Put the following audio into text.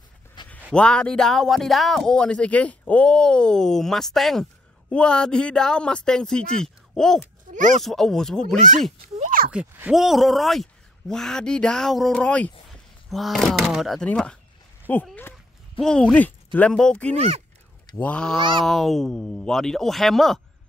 វ៉ាឌីដាវវ៉ាឌីដាអូអានេះស្អីគេអូ Mustang វ៉ាឌីដា Mustang CG អូអូអូអូប៉ូលីស៊ី OK វ៉ូរយវ៉ាឌីដាវរយវ៉ាវដាក់ទៅនេះមកអូវ៉ូនេះ Lamborghini វ៉ាវវ៉ាឌីអូ Hammer។